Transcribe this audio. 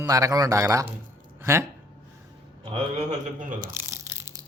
നാരങ്ങളുണ്ടാക്കലാ. ഏ? അതൊക്കെ സെറ്റപ്പ് ഉണ്ടല്ലോ.